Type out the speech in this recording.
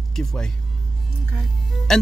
Give way. Okay. And